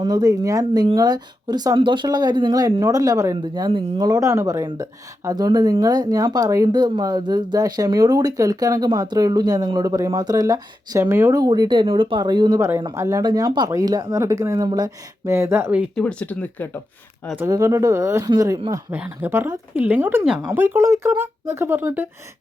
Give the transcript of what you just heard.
ഒന്നത് ഞാൻ നിങ്ങളെ ഒരു സന്തോഷമുള്ള കാര്യം നിങ്ങൾ എന്നോടല്ല പറയുന്നത്, ഞാൻ നിങ്ങളോടാണ് പറയുന്നത്. അതുകൊണ്ട് നിങ്ങൾ ഞാൻ പറയുന്നത് ഇത് ക്ഷമയോടുകൂടി കേൾക്കാനൊക്കെ മാത്രമേ ഉള്ളൂ ഞാൻ നിങ്ങളോട് പറയും. മാത്രമല്ല ക്ഷമയോട് കൂടിയിട്ട് എന്നോട് പറയൂ എന്ന് പറയണം, അല്ലാണ്ട് ഞാൻ പറയില്ല എന്ന് പറഞ്ഞിട്ട് ഇങ്ങനെ നമ്മളെ വേദ വെയിറ്റ് പിടിച്ചിട്ട് നിൽക്കുക കേട്ടോ. അതൊക്കെ കണ്ടിട്ട് എന്ന് പറയും, വേണമെങ്കിൽ പറഞ്ഞാൽ ഇല്ലെങ്കിൽ ഞാൻ പോയിക്കോളാം വിക്രമ എന്നൊക്കെ പറഞ്ഞിട്ട്.